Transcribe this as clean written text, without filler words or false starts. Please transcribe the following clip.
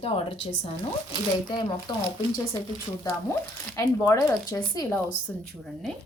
Order చేశాను. ఇదైతే మొత్తం ఓపెన్ చేసి అయితే చూద్దాము. అండ్ బార్డర్ వచ్చేసి ఇలా వస్తుంది చూడండి.